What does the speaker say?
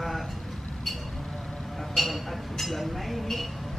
Tanggal 4 bulan Mei ini.